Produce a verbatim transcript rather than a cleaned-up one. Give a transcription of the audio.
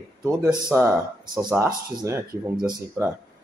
Toda essa, essas hastes, né, aqui vamos dizer assim, para